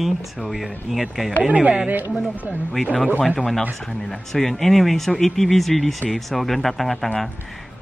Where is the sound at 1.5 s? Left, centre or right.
Right.